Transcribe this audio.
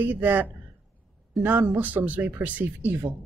That non-Muslims may perceive evil.